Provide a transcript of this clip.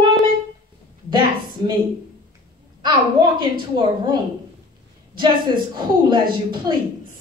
Woman, that's me. I walk into a room just as cool as you please.